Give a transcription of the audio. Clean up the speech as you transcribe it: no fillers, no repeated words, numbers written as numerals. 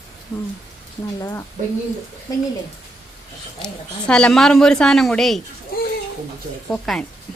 നല്ലതാ. ഭംഗിയില്ലേ? സ്ഥലം മാറുമ്പോ ഒരു സാധനം കൂടെ പൊക്കാൻ.